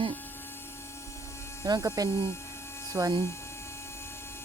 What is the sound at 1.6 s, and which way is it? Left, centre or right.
Speech, right.